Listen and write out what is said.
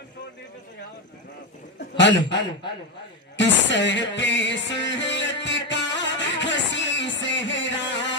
Hello. कि sir पे सुन्नत का हसी सेहरा।